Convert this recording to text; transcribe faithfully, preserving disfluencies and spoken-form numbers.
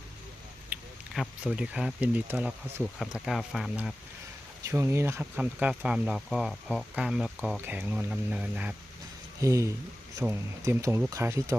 ครับ สวัสดีครับยินดีต้อนรับเข้าสู่คำตะกร้าฟาร์มนะครับ ช่วงนี้นะครับคำตะกร้าฟาร์มเราก็เพาะกล้ามะละกอแขกนวลดำเนินนะครับ ที่ส่งเตรียมส่งลูกค้าที่จ.